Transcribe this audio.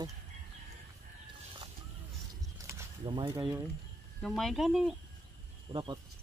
Gamay kayo eh. Gamay gani. Dapat.